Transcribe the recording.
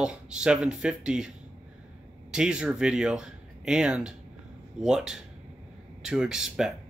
750 teaser video and what to expect.